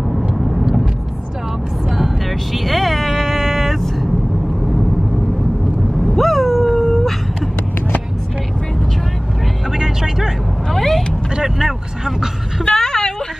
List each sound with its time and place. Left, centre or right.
1.9 s vehicle: centre
6.1 s dog: centre
9.7 s vehicle: centre
10.7 s cat: centre
11.4 s vehicle: centre
12.6 s a sound: left